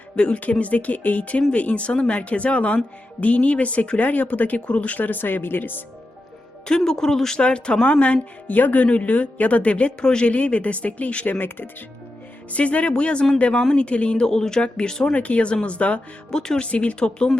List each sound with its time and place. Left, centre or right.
0.2 s speech: left
0.6 s speech: left
5.0 s speech: left
6.7 s speech: centre
7.3 s speech: left
7.9 s speech: left
10.0 s speech: left
10.2 s speech: left
11.3 s speech: left
12.5 s speech: left
14.3 s speech: centre
15.1 s speech: left
16.3 s speech: centre
16.6 s speech: left